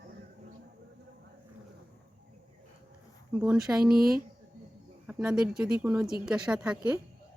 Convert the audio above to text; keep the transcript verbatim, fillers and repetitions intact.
Bonsai নিয়ে আপনাদের যদি কোনো জিজ্ঞাসা থাকে।